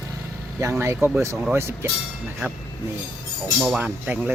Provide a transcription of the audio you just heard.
ยางในก็เบอร์ 217 นะครับ นี่ออกเมื่อวานแต่งเลย